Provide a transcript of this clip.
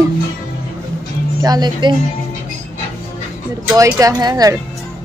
क्या लेते हैं, मेरे बॉय का है।